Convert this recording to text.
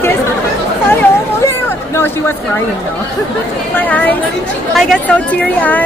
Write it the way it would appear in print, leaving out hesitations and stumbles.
Kiss. I almost. No, she was crying though. My eyes. I got so teary-eyed.